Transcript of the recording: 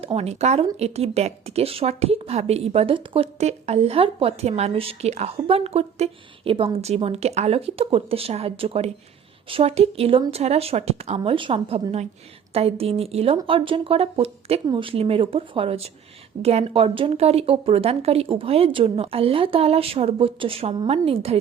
অনেক, কারণ এটি ব্যক্তিকে সঠিকভাবে ইবাদত করতে, আল্লাহর পথে মানুষকে আহ্বান করতে এবং জীবনকে আলোকিত করতে সাহায্য করে। সঠিক ইলম ছাড়া সঠিক আমল সম্ভব নয়। তাই দ্বীনি ইলম অর্জন করা প্রত্যেক মুসলিমের উপর ফরজ। জ্ঞান অর্জনকারী ও প্রদানকারী উভয়ের জন্য আল্লাহ তাআলা সর্বোচ্চ সম্মান নির্ধারিত।